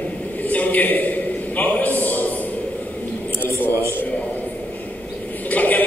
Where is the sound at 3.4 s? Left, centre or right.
Left.